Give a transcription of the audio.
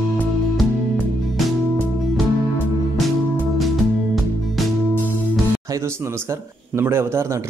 Hi ദോസ്ത്, നമസ്കാർ. നമ്മുടെ അവതാർ നാട്ടിൽ.